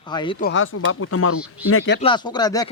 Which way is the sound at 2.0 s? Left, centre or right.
Centre.